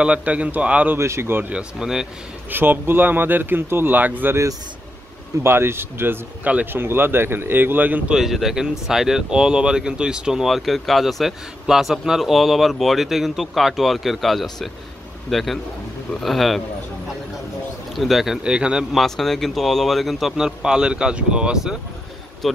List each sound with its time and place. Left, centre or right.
0.0 s a man's voice: right
0.9 s speech: right
1.5 s speech: centre
2.5 s speech: right
5.4 s speech: right
6.4 s a man's voice: right
6.7 s speech: right
8.1 s speech: centre
10.4 s speech: centre
17.9 s speech: centre
18.4 s speech: centre
18.9 s speech: centre
22.4 s speech: centre